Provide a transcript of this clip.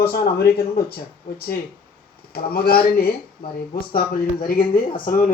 కోసం ఆయన అమెరికా నుండి వచ్చాడు. వచ్చి వాళ్ళ అమ్మగారిని మరి భూస్థాపన చేయడం జరిగింది. ఆ సమయంలో.